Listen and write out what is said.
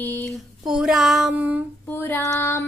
पुरां। पुरां।